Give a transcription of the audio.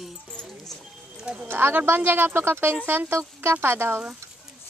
तो अगर बन जाएगा आप लोग का पेंशन तो क्या फ़ायदा होगा?